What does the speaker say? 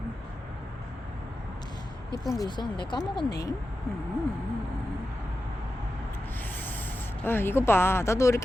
이쁜 게 있었는데 까먹었네. 아, 이거 봐. 나도 이렇게.